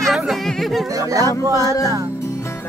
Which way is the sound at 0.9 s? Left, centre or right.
Right.